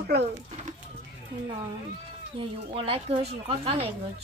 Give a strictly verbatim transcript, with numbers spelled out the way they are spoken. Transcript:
Nó giờ dùng ô lại cơ sĩ có cái này.